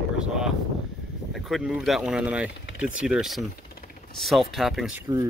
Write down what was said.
Doors off. I couldn't move that one, and then I did see there's some self-tapping screws.